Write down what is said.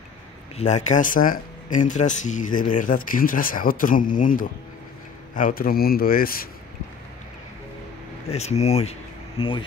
La casa, entras y de verdad que entras a otro mundo. A otro mundo es muy, muy.